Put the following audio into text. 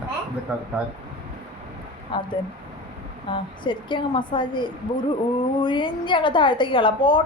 ഇത് കാൽ. അതന്നെ. ആ, ശരിക്കും അങ്ങ് മസാജ് ഉഴിഞ്ഞ് അങ്ങ് താഴത്തേക്ക് കള.